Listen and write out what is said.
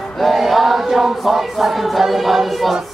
They are John Fox, I can tell him by the spots.